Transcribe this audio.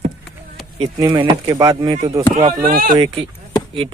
इतनी मेहनत के बाद में तो दोस्तों आप लोगों को एक ईंट।